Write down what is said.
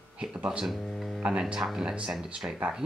Hit the button and then tap and let it send it straight back.